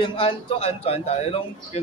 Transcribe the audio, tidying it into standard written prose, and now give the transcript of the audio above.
平安、足安全，大家拢。